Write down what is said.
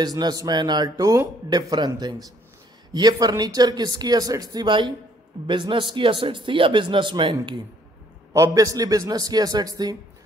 Businessman are two different things. ये furniture किसकी assets थी भाई? बिजनेस की एसेट्स थी या बिजनेसमैन की? ऑब्वियसली बिजनेस की एसेट्स थी।